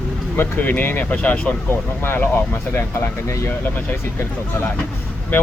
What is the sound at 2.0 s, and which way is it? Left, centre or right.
Speech, left.